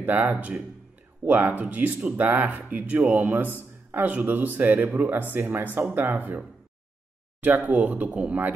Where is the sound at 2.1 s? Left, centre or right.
Right.